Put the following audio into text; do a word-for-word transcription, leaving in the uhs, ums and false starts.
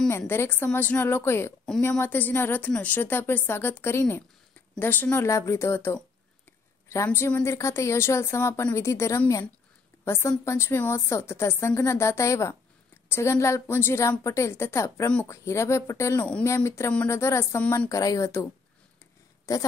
દરમિયાન દરેક સમાજના લોકોએ ઉમિયા માતાજીના રથનું શ્રદ્ધાભેર સ્વાગત કરીને દર્શનનો લાભ લીધો હતો. રામજી મંદિર ખાતે યોજાયેલ સમાપન વિધિ દરમિયાન વસંત પંચમી મહોત્સવ તથા સંઘના દાતા એવા છગનલાલ પુંજીરામ પટેલ તથા પ્રમુખ હીરાભાઈ પટેલનું ઉમિયા મિત્ર મંડળ દ્વારા સન્માન કરાયું હતું. તથા.